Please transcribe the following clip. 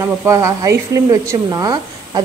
நம்ம இப்போ ஹை ஃப்ளேமில் வச்சோம்னா அது.